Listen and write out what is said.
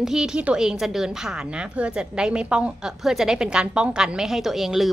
ที่ที่ตัวเองจะเดินผ่านนะ เพื่อจะได้เป็นการป้องกันไม่ให้ตัวเองลืม